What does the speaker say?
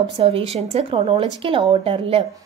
Observations chronological ഓർഡറിൽ.